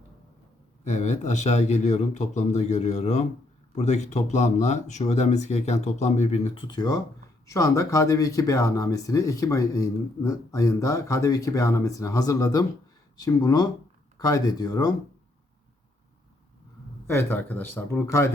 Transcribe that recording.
Evet, aşağıya geliyorum. Toplamı da görüyorum. Buradaki toplamla şu ödenmesi gereken toplam birbirini tutuyor. Şu anda KDV 2 beyannamesini Ekim ayında KDV 2 beyannamesini hazırladım. Şimdi bunu kaydediyorum. Evet arkadaşlar, bunu kaydediyorum.